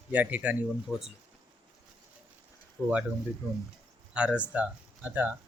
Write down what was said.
या ठिकाणी येऊन पोहोचलो. कुवा डोंगरीतून हा रस्ता आता.